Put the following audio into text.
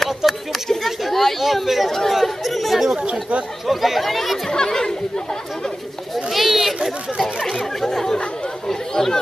Alttan tutuyormuş gibi göster. Aferin çocuklar. Nereye bakın çocuklar? Çok iyi. İyi.